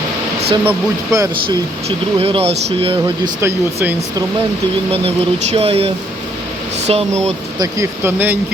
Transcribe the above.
Це, мабуть, перший чи другий раз, що я його дістаю, цей інструмент, і він мене виручає саме от в таких тоненьких.